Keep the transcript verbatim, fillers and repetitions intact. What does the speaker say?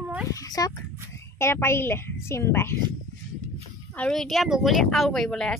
মই চাওক, এটা পাৰিলে চিম্বাই আৰু এতিয়া বগলী আৰু পাৰিবলৈ।